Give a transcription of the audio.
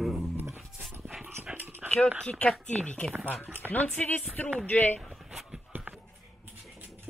Che occhi cattivi che fa. Non si distrugge.